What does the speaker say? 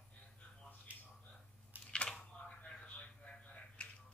Health policies ഉണ്ട്. Stock മാർക്കറ്റായിട്ട് related ആയിട്ടുള്ള രണ്ട്.